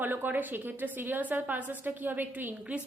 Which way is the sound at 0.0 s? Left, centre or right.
Right.